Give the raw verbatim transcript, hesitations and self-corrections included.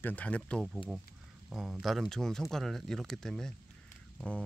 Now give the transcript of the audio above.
단엽도 보고 어, 나름 좋은 성과를 이뤘기 때문에 어,